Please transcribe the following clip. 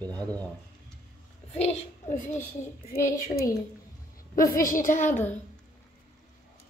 الهضرة. في شوية ما فيش يتهضر.